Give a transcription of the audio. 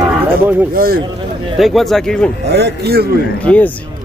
Tá bom, Júnior? E aí? Tem quantos aqui, Júnior? Aí é 15, Júnior. 15.